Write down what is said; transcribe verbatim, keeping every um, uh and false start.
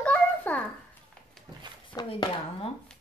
Cosa fa? Adesso vediamo.